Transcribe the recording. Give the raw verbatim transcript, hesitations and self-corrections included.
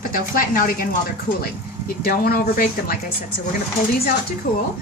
But they'll flatten out again while they're cooling. You don't want to overbake them, like I said, so we're gonna pull these out to cool.